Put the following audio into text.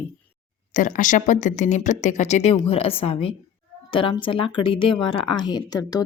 तर अशा पद्धतीने प्रत्येकाचे देवघर असावे. तर आमचा लाकडी देवारा आहे, तर तो.